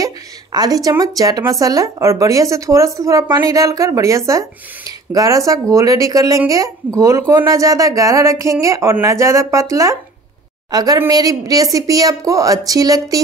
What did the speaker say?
आधी चम्मच चाट मसाला और बढ़िया से थोड़ा सा थोड़ा पानी डालकर बढ़िया सा गाढ़ा सा घोल रेडी कर लेंगे। घोल को ना ज़्यादा गाढ़ा रखेंगे और ना ज़्यादा पतला। अगर मेरी रेसिपी आपको अच्छी लगती।